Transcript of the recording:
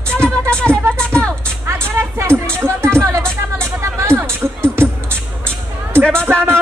Então levanta a mão, levanta a mão. Agora é sério, levanta a mão, levanta a mão, levanta a mão. Levanta a mão.